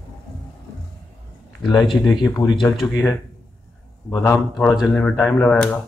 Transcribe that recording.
इलायची देखिए पूरी जल चुकी है, बादाम थोड़ा जलने में टाइम लगाएगा।